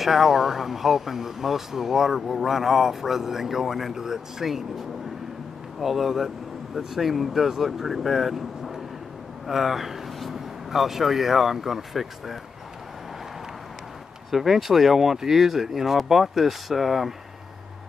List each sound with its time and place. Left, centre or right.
0.0 s speech: centre
14.3 s speech: centre